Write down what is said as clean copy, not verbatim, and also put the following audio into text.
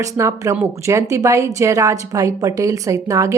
ના પ્રમુખ જયંતિભાઈ જયરાજભાઈ પટેલ સહિતના.